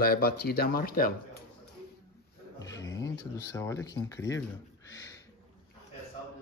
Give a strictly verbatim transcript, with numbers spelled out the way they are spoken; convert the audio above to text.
Ela é batida a martelo. Gente do céu, olha que incrível.